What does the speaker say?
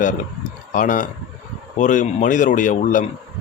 ஆனால் ஒரு மனிதருடைய உள்ளம்.